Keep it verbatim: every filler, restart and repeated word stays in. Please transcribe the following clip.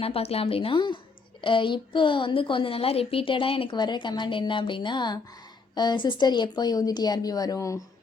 என்ன பார்க்கலாம் அப்படின்னா, இப்போ வந்து கொஞ்ச நாளாக ரிப்பீட்டடாக எனக்கு வர்ற கமெண்ட் என்ன அப்படின்னா, சிஸ்டர் எப்போ யூஜிடிஆர்பி வரும்?